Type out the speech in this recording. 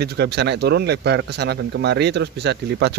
Ini juga bisa naik turun, lebar ke sana dan kemari, terus bisa dilipat.